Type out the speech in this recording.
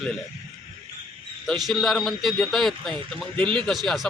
आहे. तहसीलदार म्हणते देता येत नाही, तर मग दिल्ली कशी, असा.